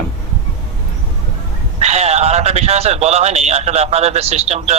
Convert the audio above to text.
হ্যাঁ, আর একটা বিষয় আছে বলা হয়নি, আসলে আপনাদের যে সিস্টেমটা।